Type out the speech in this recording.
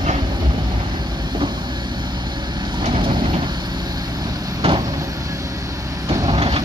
(no speech)